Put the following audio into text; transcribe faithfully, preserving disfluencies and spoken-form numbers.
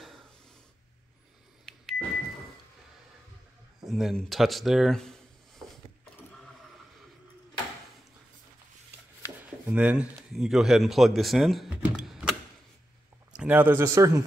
And then touch there. And then you go ahead and plug this in. Now there's a certain